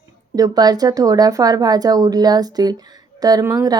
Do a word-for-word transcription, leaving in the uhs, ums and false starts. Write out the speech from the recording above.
दुपारच्या थोड्याफार भाज्या उरल्या असतील तर मग.